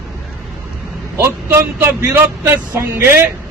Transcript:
অত্যন্ত বীরত্বের সঙ্গে।